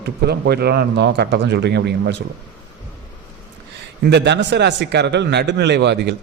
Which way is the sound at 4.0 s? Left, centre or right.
Right.